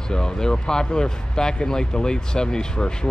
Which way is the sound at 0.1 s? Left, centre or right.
Centre.